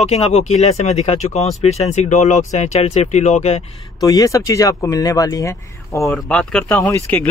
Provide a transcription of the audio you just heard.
Locking आपको keyless से मैं दिखा चुका हूँ, speed sensing door locks हैं, child safety lock है, तो ये सब चीज़ें आपको मिलने वाली हैं। और बात करता हूँ इसके।